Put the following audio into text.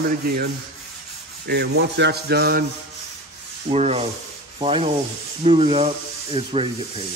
It again. And once that's done, we're final smooth it up. It's ready to get painted.